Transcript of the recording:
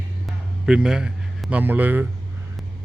പിന്നെ നമ്മൾ.